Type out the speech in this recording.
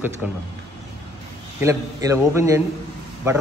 వచ్చుకోండి. ఇలా ఇలా ఓపెన్ చేయండి.